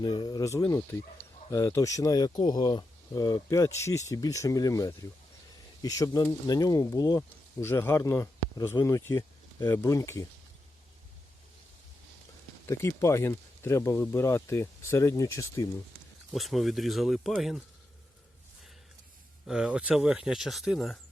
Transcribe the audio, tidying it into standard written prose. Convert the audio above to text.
Розвинутий, товщина якого 5-6 і більше міліметрів. І щоб на ньому було вже гарно розвинуті бруньки. Такий пагін треба вибирати середню частину. Ось ми відрізали пагін. Оця верхня частина.